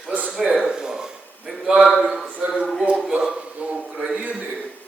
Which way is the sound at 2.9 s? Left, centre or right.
Centre.